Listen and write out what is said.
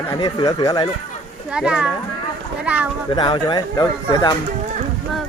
อันนี้เสืออะไรลูก เสือดาว เสือดาวครับ เสือดาวใช่ไหมแล้วเสือดำ